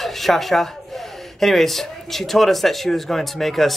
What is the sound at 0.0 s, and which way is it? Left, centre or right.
Speech, centre.